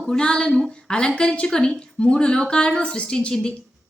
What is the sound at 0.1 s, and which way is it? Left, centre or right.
A woman's voice, centre.